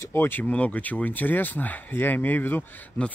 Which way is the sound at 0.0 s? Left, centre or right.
Left.